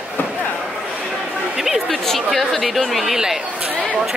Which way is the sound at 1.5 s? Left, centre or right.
Centre.